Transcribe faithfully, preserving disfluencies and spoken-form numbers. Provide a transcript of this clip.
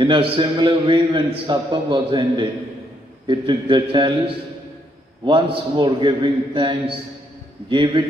In a similar way, when supper was ended, he took the chalice, once more giving thanks, gave it.